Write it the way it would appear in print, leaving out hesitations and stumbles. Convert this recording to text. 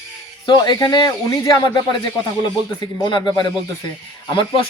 তো এখানে উনি যে আমার ব্যাপারে যে কথাগুলো বলতেছে কিংবা ওনার ব্যাপারে বলতেছে, আমার প্রশ্ন।